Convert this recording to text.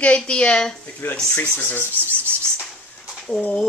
Good idea. It could be like a treat for her. Oh.